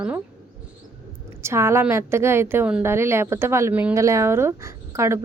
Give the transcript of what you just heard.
చాలా మెత్తగా అయితే ఉండాలి, లేకపోతే వాళ్ళు మింగలేరు, కడుపు.